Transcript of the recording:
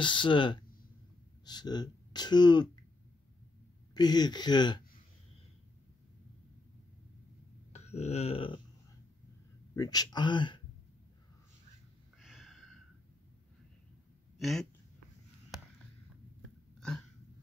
Too big, which I that.